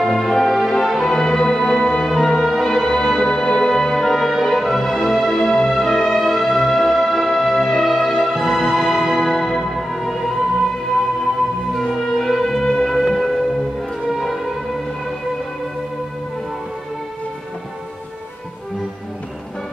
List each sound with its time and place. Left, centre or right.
0.0 s music: centre
11.7 s music: centre